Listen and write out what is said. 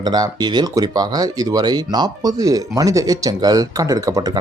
இதில் குறிப்பாக இதுவரை 40 மனித எச்சங்கள் கண்டெடுக்கப்பட்டிருக்கின்றன.